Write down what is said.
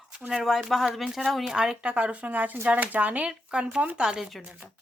ওনার wife বা husband ছাড়া উনি আরেকটা কারোর সঙ্গে আছেন, যারা জানে কনফার্ম তাদের জন্য এটা।